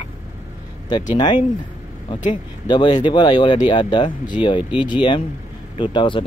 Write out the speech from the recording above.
39. Okay, WSD4 I already add the geoid EGM 2000.